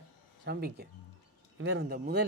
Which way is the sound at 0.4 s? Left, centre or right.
Right.